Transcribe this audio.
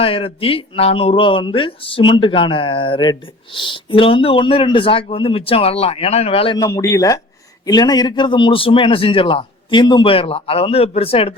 1400 ரூபா வந்து சிமெண்ட்டுக்கான ரேட்டு. இதில் வந்து 1-2 சாக்கு வந்து மிச்சம் வரலாம். ஏன்னா வேலை இன்னும் முடியல. இல்லைன்னா இருக்கிறது முழுசுமே என்ன செஞ்சிடலாம், தீந்தும் போயிடலாம். அதை வந்து பெருசாக எடுத்து.